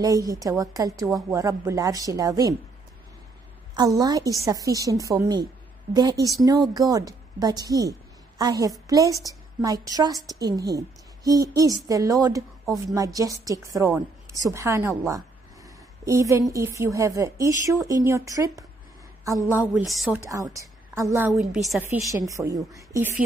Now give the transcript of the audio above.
Alayhi tawakkaltu wa huwa rabbul arshil azim. Allah is sufficient for me. There is no God but He. I have placed my trust in Him. He is the Lord of majestic throne. Subhanallah. Even if you have an issue in your trip, Allah will sort out. Allah will be sufficient for you. If you